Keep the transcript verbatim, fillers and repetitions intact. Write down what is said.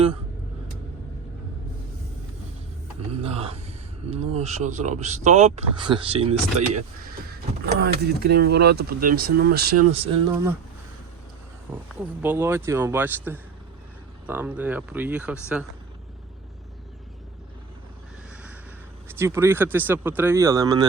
Да. Ну, що зробиш? Стоп! Ще й не стає. Давайте відкриємо ворота, подивимося на машину, сильно вона в болоті, о, бачите, там, де я проїхався. Хотів проїхатися по траві, але мене.